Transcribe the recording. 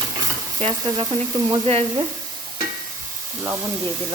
পেঁয়াজটা যখন একটু মজে আসবে লবণ দিয়ে দিলাম।